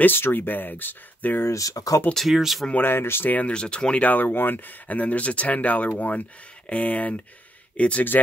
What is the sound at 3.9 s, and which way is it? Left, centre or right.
Speech, left.